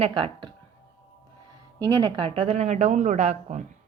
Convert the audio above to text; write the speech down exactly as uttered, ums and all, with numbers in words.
ಕಾಟ್ರು, ಇಂಗನೆ ಕಾಟ್ರು. ಅದ್ರ ನಂಗೆ ಡೌನ್ಲೋಡ್ ಹಾಕೋನು.